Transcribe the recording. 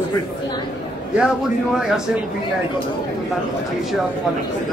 Yeah, well, you know, like I said, we've been got the t-shirt.